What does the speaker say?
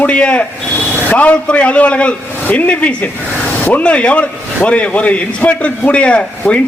கூடிய காவல்துறை அலுவலர்கள் இன்எஃபிஷியன்ட். ஒண்ணு எவனுக்கு ஒரு இன்ஸ்பெக்டருக்கு கூடிய ஒரு.